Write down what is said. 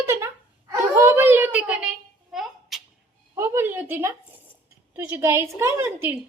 होतं ना? तू हो बोलली होती का नाही? हं? हो बोलली होती ना? तुझी गाईच काय म्हणतील?